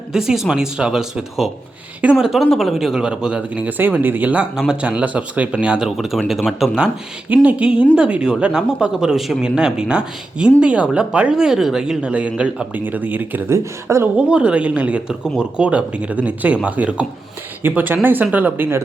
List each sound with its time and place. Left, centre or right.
0.1 s speech: centre
6.0 s speech: centre
7.3 s speech: centre
13.5 s speech: right
14.2 s speech: centre